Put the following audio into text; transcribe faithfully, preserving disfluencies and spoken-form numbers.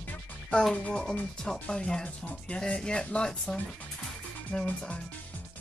Oh, what on the top? Oh, yeah. On the top, yes. Uh, yeah, lights on. No one's at home.